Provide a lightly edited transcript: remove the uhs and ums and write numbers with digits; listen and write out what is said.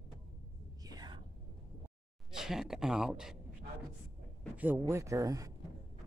Yeah. Check out the wicker.